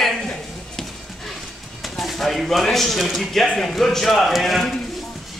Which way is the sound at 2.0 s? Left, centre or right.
Centre.